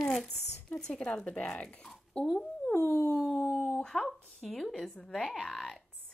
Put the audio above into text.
I'm gonna take it out of the bag. Ooh, how cute is that?